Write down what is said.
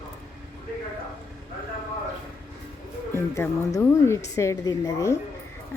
ఇంతకుముందు ఇటు సైడ్ తిన్నది.